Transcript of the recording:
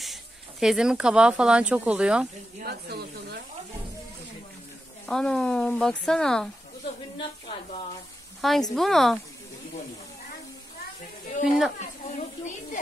Teyzemin kabağı falan çok oluyor. Bak salatalığa. Anam baksana. Bu da hünnap galiba. Hangisi bu mu? Hünnap.